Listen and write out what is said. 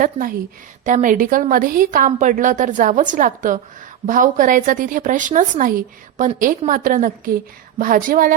नाही. त्या मेडिकलमध्येही काम पडलं तर जावंच लागतं. भाव करायचा तिथे प्रश्नच नाही. पण एक मात्र नक्की, भाजीवाल्या.